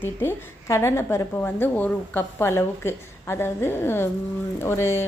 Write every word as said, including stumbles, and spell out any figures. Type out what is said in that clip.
ஊற்றிட்டு கடலை பருப்பு வந்து ஒரு கப் அளவுக்கு, அதாவது ஒரு.